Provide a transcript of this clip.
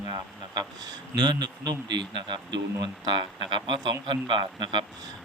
งามนะครับ เนื้อหนึกนุ่มดีนะครับ ดูนวลตานะครับเอา2,000 บาทนะครับ